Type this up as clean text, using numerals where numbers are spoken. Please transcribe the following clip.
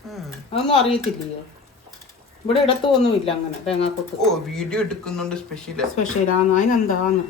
അതൊന്നും അറിയത്തില്ലയോ? ഇവിടെ ഇടത്തൊന്നുമില്ല അങ്ങനെ തേങ്ങാക്കൊത്ത്. ഓ, വീഡിയോ എടുക്കുന്നുണ്ട്, സ്പെഷ്യൽ. സ്പെഷ്യലാന്ന്, അതിനെന്താന്ന്.